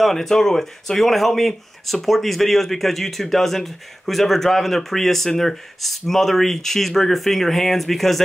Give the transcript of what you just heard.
Done. It's over with. So if you want to help me support these videos because YouTube doesn't, who's ever driving their Prius in their smothery cheeseburger finger hands because